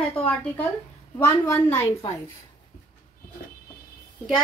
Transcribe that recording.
है तो आर्टिकल 1195।